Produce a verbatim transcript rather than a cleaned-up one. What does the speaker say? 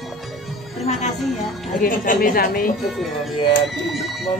Terima kasih ya. Nggih, sami-sami.